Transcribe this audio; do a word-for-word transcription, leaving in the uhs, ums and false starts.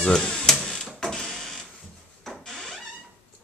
It.